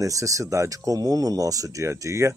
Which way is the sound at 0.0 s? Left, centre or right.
Right.